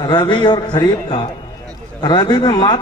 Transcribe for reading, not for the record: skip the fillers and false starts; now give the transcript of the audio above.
रबी और खरीफ का, रबी में मात्र।